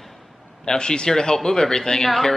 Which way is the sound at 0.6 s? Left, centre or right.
Left.